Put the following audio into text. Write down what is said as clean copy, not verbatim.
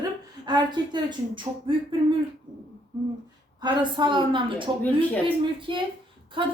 Erkekler için çok büyük bir mülk, parasal anlamda çok büyük bir mülkiyet.